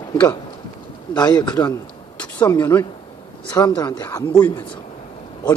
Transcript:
그러니까 나의 그런 특수한 면을 사람들한테 안 보이면서.